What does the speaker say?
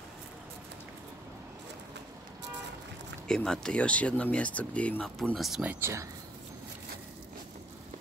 Imate još jedno mjesto gdje ima puno smeća.